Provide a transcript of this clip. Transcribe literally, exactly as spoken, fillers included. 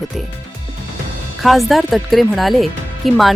होते. खासदार तटकरे म्हणाले की.